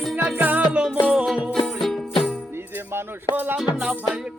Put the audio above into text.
গেল মই, নিজে মানুষ হলাম না ভাই।